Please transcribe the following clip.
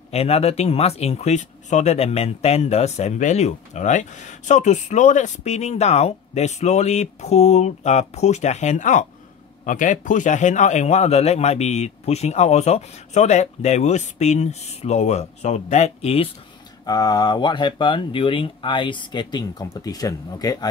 Another thing must increase so that they maintain the same value. All right. So to slow that spinning down, they slowly push their hand out. Okay, push their hand out, and one of the leg might be pushing out also, so that they will spin slower. So that is what happened during ice skating competition. Okay,